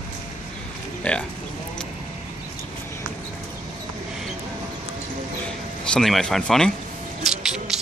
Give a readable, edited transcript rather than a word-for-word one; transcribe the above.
Yeah. Something you might find funny.